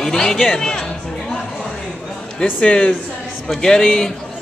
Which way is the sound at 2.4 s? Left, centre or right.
Left.